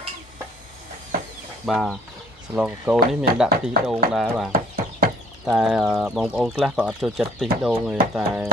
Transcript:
បាទ ស្លកកូរនេះមានដាក់ខ្ទិះដូងដែរបាទ តែបងប្អូនខ្លះក៏អត់ចូលចិត្តខ្ទិះដូងទេតែ។